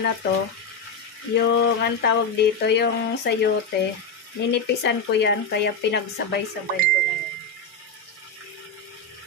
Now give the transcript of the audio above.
Na to, yung ang tawag dito, yung sayote, ninipisan ko yan, kaya pinagsabay-sabay ko na yan.